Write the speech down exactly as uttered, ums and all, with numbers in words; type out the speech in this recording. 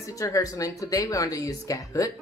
Teacher Herson, and today we are going to use Kahoot.